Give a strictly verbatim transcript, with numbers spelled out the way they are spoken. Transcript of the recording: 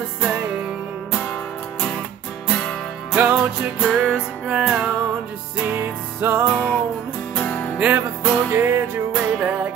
The same. Don't you curse the ground your seeds are sown. Never forget your way back.